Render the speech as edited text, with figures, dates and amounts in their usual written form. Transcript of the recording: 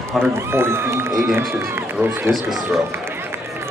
140 feet, 8 inches in the girls' discus throw.